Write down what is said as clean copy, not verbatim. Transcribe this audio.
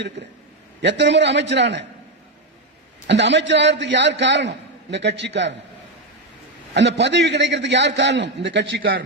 இருக்கிறேன். எத்தனை முறை அமைச்சரான? அந்த அமைச்சராகிறதுக்கு யார் காரணம்? இந்த கட்சி காரணம். அந்த பதவி கிடைக்கிறதுக்கு யார் காரணம்? இந்த கட்சி காரணம்.